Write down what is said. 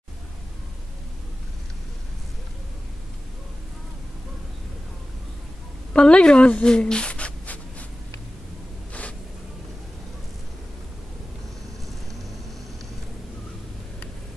Palle grosse.